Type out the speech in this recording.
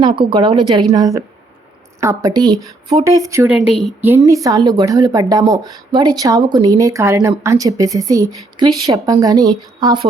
నాకు గొడవలు జరిగిన అప్పటి ఫుటేజ్ చూడండి, ఎన్నిసార్లు గొడవలు పడ్డామో, వాడి చావుకు నేనే కారణం అని చెప్పేసేసి క్రిష్ చెప్పంగానే ఆ.